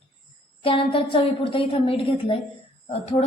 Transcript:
त्यानंतर चवीपुरतं इथं मीठ घेतलं आहे थोडं.